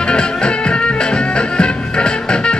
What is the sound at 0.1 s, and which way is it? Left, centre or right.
Music, left.